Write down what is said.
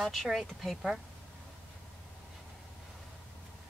Saturate the paper.